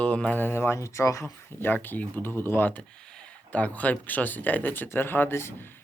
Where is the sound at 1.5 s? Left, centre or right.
Left.